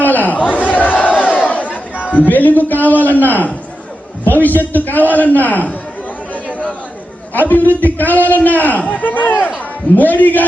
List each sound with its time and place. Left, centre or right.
0.0 s a sound: left
1.2 s crowd: left
2.1 s a man's voice: left
6.3 s chatter: left
7.3 s a man's voice: left